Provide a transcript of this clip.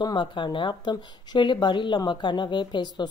Makarna yaptım. Şöyle Barilla makarna ve pesto.